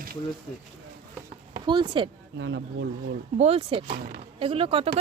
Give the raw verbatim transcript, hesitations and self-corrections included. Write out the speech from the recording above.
Full set. Full set? না না, বোল বোল। Bowl set. এগুলো কত করে?